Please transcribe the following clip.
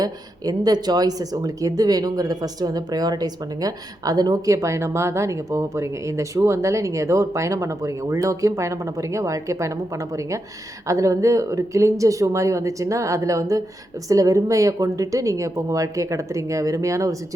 எந்த சாய்ஸஸ் உங்களுக்கு எது வேணுங்கிறத ஃபஸ்ட்டு வந்து ப்ரையாரிட்டைஸ் பண்ணுங்கள். அதை நோக்கிய பயணமாக தான் நீங்கள் போக போகிறீங்க. இந்த ஷூ வந்தாலே நீங்கள் ஏதோ ஒரு பயணம் பண்ண போகிறீங்க, உள்நோக்கியும் பயணம் பண்ண போகிறீங்க, வாழ்க்கை பயணமும் பண்ண போகிறீங்க. அதில் வந்து ஒரு கிழிஞ்ச ஷூ மாதிரி வந்துச்சுன்னா அதில் வந்து சில வெறுமையை கொண்டுட்டு நீங்கள் இப்போ உங்கள் வாழ்க்கையை கடத்துறீங்க. வெறுமையான ஒரு.